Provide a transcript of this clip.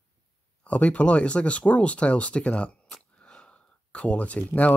I'll be polite, it's like a squirrel's tail sticking up. Quality. Now